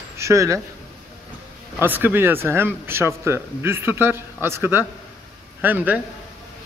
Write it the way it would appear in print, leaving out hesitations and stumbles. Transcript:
Şöyle askı bilyası hem şaftı düz tutar askıda hem de